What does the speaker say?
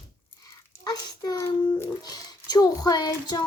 Açtım. Çox həyəcanlıyam.